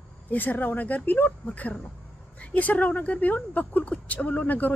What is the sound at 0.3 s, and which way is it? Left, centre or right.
Speech, left.